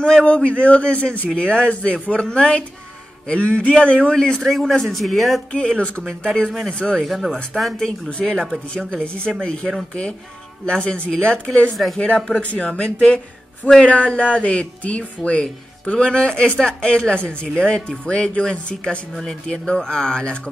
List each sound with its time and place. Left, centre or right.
0.0 s speech: centre
1.3 s speech: centre
4.4 s speech: centre
5.5 s speech: centre
6.0 s speech: centre
6.7 s speech: left
7.0 s speech: centre
7.5 s speech: centre
8.1 s speech: centre
19.1 s speech: centre